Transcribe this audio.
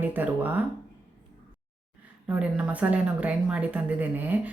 ತರುವ. ನೋಡಿ, ನನ್ನ ಮಸಾಲೆಯನ್ನು ಗ್ರೈಂಡ್ ಮಾಡಿ ತಂದಿದ್ದೇನೆ.